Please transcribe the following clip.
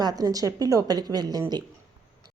మాత్రం చెప్పి లోపలికి వెళ్ళింది.